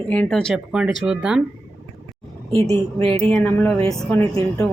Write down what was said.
ఏంటో చెప్పుకోండి చూద్దాం. ఇది వేడి అన్నంలో వేసుకొని తింటూ.